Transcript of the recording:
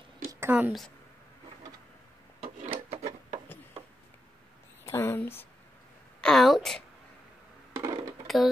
He comes out, goes.